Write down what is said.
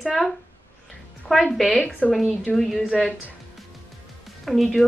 It's quite big, so when you do use it, when you do